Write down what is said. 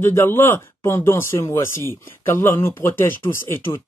D'Allah pendant ce mois-ci. Qu'Allah nous protège tous et toutes.